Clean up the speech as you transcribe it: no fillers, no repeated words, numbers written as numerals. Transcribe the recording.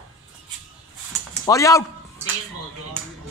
और आउट।